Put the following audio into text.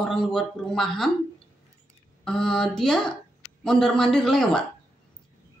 Orang luar perumahan, dia mondar-mandir lewat.